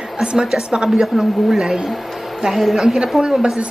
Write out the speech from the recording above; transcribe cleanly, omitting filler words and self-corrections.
As much as makabili ako ng gulay. Dahil ang hirap po lumabas.